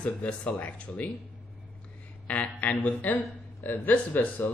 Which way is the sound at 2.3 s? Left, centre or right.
Left.